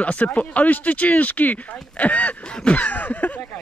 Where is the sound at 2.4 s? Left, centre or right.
Left.